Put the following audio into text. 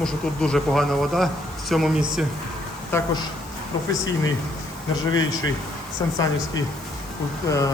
Що тут дуже погана вода в цьому місці. Також професійний нержавіючий сансанівський.